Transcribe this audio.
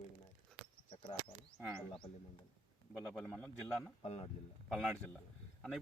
చక్రాపాలెం, బొల్లాపల్లి మండలం. బొల్లాపల్లి మండలం, జిల్లా అన్న? పల్నాడు జిల్లా. పల్నాడు జిల్లా అన్న.